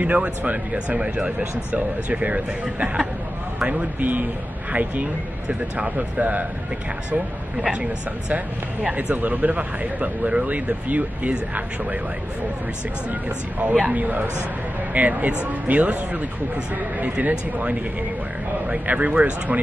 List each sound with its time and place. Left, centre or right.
0.0 s speech: right
5.5 s speech: right
7.7 s speech: right
13.1 s speech: right